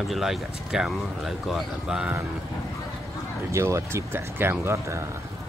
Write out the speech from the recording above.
វិទ្យាល័យកសិកម្មឥឡូវគាត់បានយកអាជីពកសិកម្មគាត់។